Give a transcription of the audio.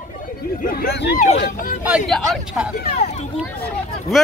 Ɔgya ɔtwa.